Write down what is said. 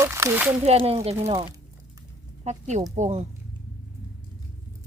ถือคนเทือหนึ่งจ้ะพี่น้อง ผักติ๋วปง